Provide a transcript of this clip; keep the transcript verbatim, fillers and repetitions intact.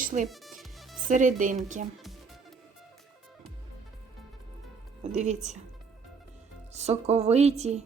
Вийшли серединки. Подивіться, соковиті.